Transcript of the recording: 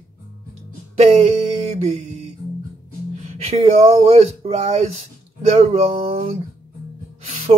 Baby, she always rights the wrong.